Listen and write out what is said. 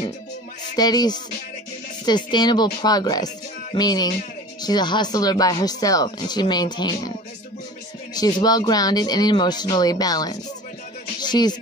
Steady, sustainable progress, meaning she's a hustler by herself and she's maintaining. She's well-grounded and emotionally balanced. She's